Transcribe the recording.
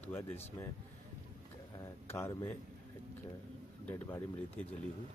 हुआ जिसमें कार में एक डेड बॉडी मिली थी जली हुई।